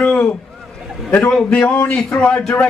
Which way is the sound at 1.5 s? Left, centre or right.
Left.